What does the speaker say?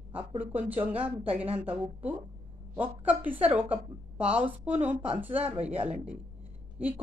అప్పుడు కొంచెంగా తగినంత ఉప్పు, ఒక్క పిసరు ఒక పావు స్పూను పంచదార వేయాలండి. ఈ